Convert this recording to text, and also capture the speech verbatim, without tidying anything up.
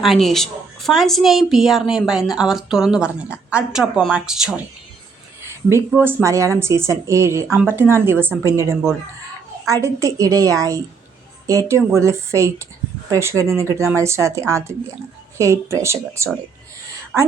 Aneesh. ഫാൻസിനെയും P ആറിനെയും ഭയന്ന് അവർ തുറന്നു പറഞ്ഞില്ല. Ultra Pro Max story. Bigg Boss Malayalam season ഏഴ് അമ്പത്തിനാല് ദിവസം പിന്നിടുമ്പോൾ അടുത്തിടെയായി ഏറ്റവും കൂടുതൽ ഹെയ്റ്റ് പ്രേക്ഷകരിൽ നിന്ന് കിട്ടുന്ന മത്സരാർത്ഥി ആദിത്യയാണ്. ഹെയ്റ്റ് പ്രേക്ഷകർ, സോറി.